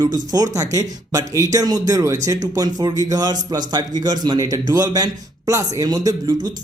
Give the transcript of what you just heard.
Bluetooth 4 থাকে, but এইটার মধ্যে রয়েছে 2.4 gigahertz plus 5 gigahertz, মানে এটা dual band, plus এর মধ্যে ব্লুটুথ।